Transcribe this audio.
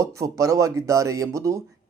ವಕ್ಫ್ ಪರವಾಗಿದ್ದಾರೆ ಎಂಬುದು.